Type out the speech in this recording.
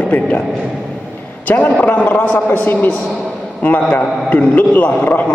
Berbeda. Jangan pernah merasa pesimis. Maka downloadlah rahmat.